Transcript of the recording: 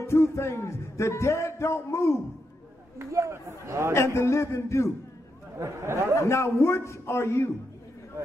Two things. The dead don't move. Yes. And the living do. Now, which are you?